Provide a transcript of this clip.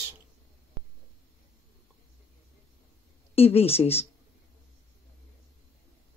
Ειδήσεις.